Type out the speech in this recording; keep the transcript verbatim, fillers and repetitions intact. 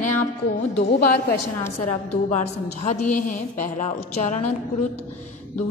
मैंने आपको दो बार क्वेश्चन आंसर आप दो बार समझा दिए हैं। पहला उच्चारण कृत।